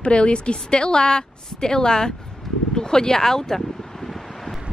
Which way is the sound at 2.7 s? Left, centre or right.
Left.